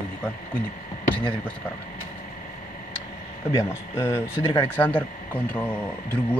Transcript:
Vi dico, quindi segnatevi queste parole. Poi abbiamo Cedric Alexander contro Drew.